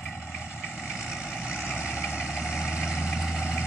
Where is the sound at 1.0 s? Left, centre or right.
Centre.